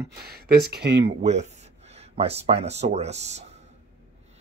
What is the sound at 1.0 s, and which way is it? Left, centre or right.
Speech, right.